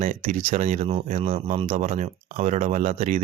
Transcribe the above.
തിരിച്ചറിഞ്ഞിരുന്നു എന്ന് മംമ്ത പറഞ്ഞു. അവരുടെ വല്ലാത്ത രീതിയിൽ.